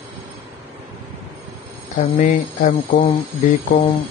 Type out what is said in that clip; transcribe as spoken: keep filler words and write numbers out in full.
M A, M Com, B Com.